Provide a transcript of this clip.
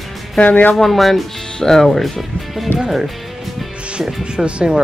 And the other one went, oh, where is it? Where'd it go? Shit, I should have seen where.